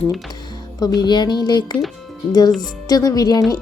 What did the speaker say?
അപ്പോൾ ബിരിയാണിയിലേക്ക് ജസ്റ്റ് ഒന്ന് ബിരിയാണി.